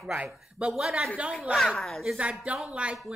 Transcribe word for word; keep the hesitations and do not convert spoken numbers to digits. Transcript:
Right. But what I don't like Gosh. is I don't like when.